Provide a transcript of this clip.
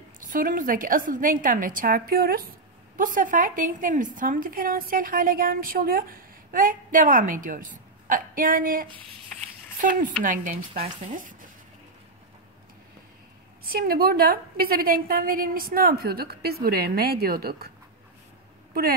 Sorumuzdaki asıl denklemle çarpıyoruz. Bu sefer denklemimiz tam diferansiyel hale gelmiş oluyor ve devam ediyoruz. Yani sorunun üstünden gidelim isterseniz. Şimdi burada bize bir denklem verilmiş. Ne yapıyorduk? Biz buraya m diyorduk. Buraya